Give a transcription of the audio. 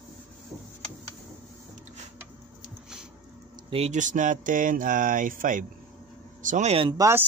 Radius natin ay 5. So ngayon, base